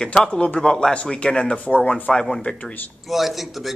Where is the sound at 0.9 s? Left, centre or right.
Centre.